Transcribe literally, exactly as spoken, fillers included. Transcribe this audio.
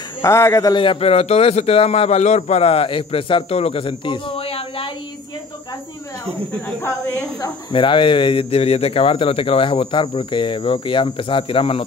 Ah, Cataleya, pero todo eso te da más valor para expresar todo lo que sentís. ¿Cómo voy a hablar? Y siento casi me da vuelta la cabeza. Mira, deberías de acabártelo, te que lo vayas a botar, porque veo que ya empezás a tirar mano.